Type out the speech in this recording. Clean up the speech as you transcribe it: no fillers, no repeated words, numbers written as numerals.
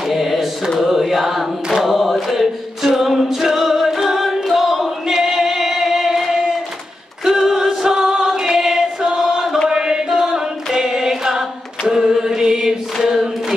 예수 양보들 춤추는 동네, 그 속에서 놀던 때가 그립습니다.